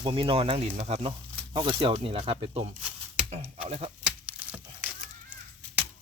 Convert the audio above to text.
บ่มีหน่อนางดินเนาะครับเนาะเฮาก็เสี่ยวนี่แหละครับไปต้ม เอาเลยครับ